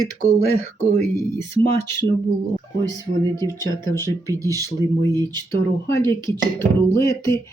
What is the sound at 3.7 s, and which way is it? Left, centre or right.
Speech, centre.